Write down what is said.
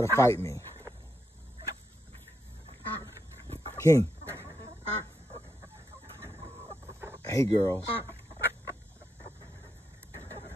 To fight me. King. Hey, girls.